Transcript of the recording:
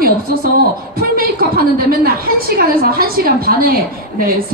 없어서 풀 메이크업 하는데 맨날 1시간에서 1시간 반에 네,